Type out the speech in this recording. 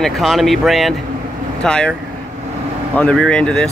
Economy brand tire on the rear end of this.